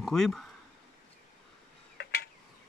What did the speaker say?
Cuib.